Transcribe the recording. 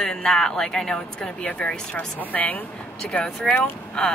Than that, like, I know it's gonna be a very stressful thing to go through.